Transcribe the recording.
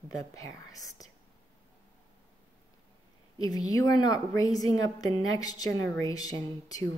the past. If you are not raising up the next generation to